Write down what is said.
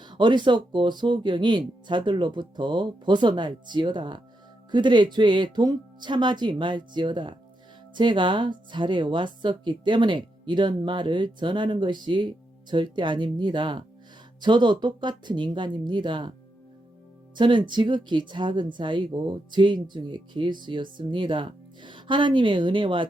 어리석고 소경인 자들로부터 벗어날지어다. 그들의 죄에 동참하지 말지어다. 제가 잘해왔었기 때문에 이런 말을 전하는 것이 절대 아닙니다. 저도 똑같은 인간입니다. 저는 지극히 작은 자이고 죄인 중에 괴수였습니다. 하나님의 은혜와